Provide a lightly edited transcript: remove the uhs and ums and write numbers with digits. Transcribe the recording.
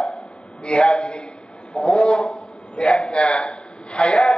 في هذه الأمور، لأن حياة.